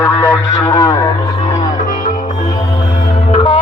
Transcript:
করলাম শুরু।